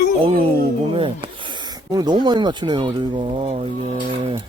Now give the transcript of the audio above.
어우, 몸에. 오늘 너무 많이 맞추네요, 저희가. 이게.